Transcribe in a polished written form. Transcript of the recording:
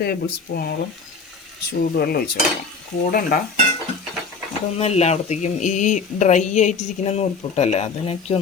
Table സ്പൂണോളം ചൂടുവെള്ളം ഒഴിച്ച് കൊടുക്കാം. കൂടണ്ട, അതൊന്നും എല്ലായിടത്തേക്കും ഈ ഡ്രൈ ആയിട്ടിരിക്കുന്ന നൂൽപുട്ടല്ല, അതിനൊക്കെ.